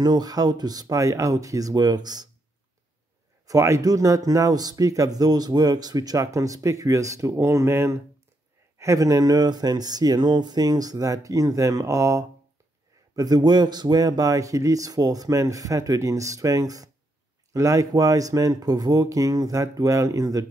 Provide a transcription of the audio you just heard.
Know how to spy out his works. For I do not now speak of those works which are conspicuous to all men, heaven and earth and sea and all things that in them are, but the works whereby he leads forth men fettered in strength, likewise men provoking that dwell in the